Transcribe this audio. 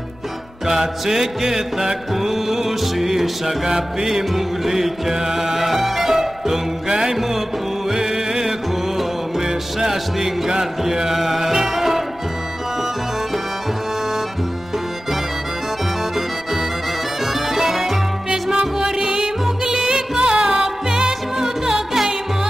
Κάτσε και θα ακούσεις, αγάπη μου γλυκιά, τον καημό που έχω μέσα στην καρδιά. Πες μου, αγόρι μου γλυκό, πες μου τον καημό.